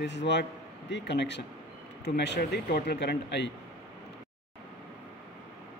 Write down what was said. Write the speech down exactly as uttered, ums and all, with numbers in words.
This is what the connection to measure the total current I.